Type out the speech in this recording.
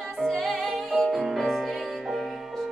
I say in this day and age.